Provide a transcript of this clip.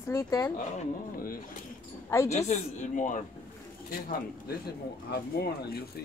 Little? I don't know. This I just is more. This is more, have more than you see.